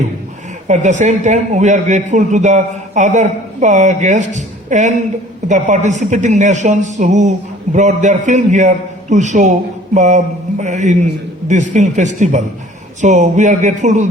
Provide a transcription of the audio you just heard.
At the same time, we are grateful to the other guests and the participating nations who brought their film here to show in this film festival. So we are grateful to